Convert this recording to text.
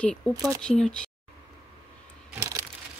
O potinho.